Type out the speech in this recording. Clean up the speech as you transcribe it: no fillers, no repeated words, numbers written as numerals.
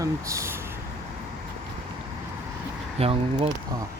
참치, 양고파.